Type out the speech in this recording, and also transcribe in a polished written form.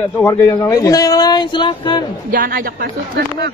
Warga yang lainnya. Undang yang lain silakan. Jangan ajak pasukan, Bang.